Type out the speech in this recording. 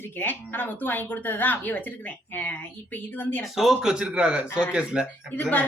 வச்சிருக்கிறேன். ஆனா முத்து வாங்கி கொடுத்ததுதான் அப்படியே வச்சிருக்கிறேன். இப்ப இது வந்து எனக்கு சோக்கு வச்சிருக்காங்க சோகேஸ்ல. இது.